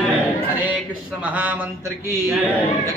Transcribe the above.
హరే కృష్ణ మహామంత్ర की.